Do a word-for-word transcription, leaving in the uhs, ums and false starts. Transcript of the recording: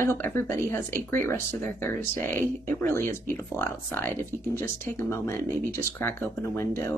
I hope everybody has a great rest of their Thursday. It really is beautiful outside. If you can just take a moment, maybe just crack open a window.